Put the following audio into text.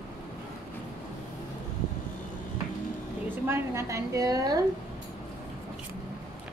Cikgu simpan dengan tanda.